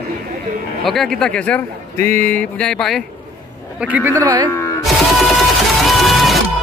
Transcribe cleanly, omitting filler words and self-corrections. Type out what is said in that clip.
Oke, kita geser di punya Pak E. Lagi pinten, Pak E?